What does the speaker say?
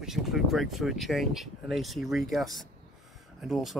Which include brake fluid change, an AC regas, and also